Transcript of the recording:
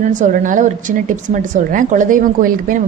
சொல்கிறனால ஒரு சின்ன டிப்ஸ் மட்டும் சொல்கிறேன். குலதெய்வம் கோயிலுக்கு போய் நம்ம